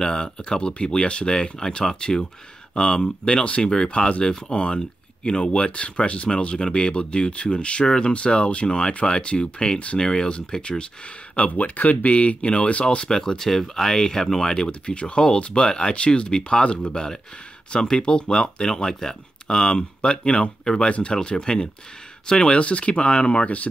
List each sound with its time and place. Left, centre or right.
0.0 s speech: left
9.9 s speech: left
11.5 s speech: left
13.1 s speech: centre
14.5 s speech: left
22.6 s speech: left